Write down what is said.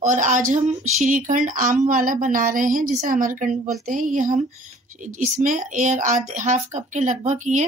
और आज हम श्रीखंड आम वाला बना रहे हैं, जिसे अमरखंड बोलते हैं। ये हम इसमें एक आध हाफ कप के लगभग ये।